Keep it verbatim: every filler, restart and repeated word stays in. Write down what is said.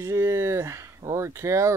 Uh, or cow.